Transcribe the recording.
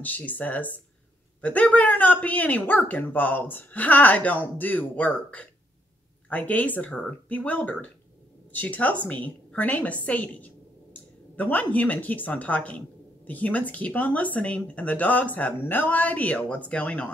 She says, but there better not be any work involved. I don't do work. I gaze at her, bewildered. She tells me her name is Sadie. The one human keeps on talking. The humans keep on listening, and the dogs have no idea what's going on.